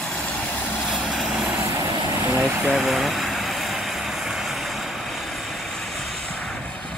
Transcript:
A nice driver on it.